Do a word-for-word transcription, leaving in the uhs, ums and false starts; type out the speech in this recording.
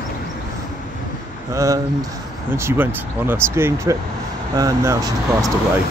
And then she went on a skiing trip, and now she's passed away.